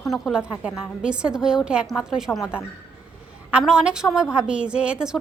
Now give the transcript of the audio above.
কখনো খোলা থাকে না। বিচ্ছেদ হয়ে ওঠে একমাত্রই সমাধান। আমরা অনেক সময় ভাবি যে এতে ছোট।